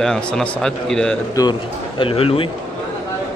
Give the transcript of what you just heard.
الآن سنصعد إلى الدور العلوي.